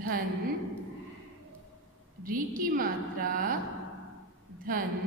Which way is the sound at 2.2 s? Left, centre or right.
Right.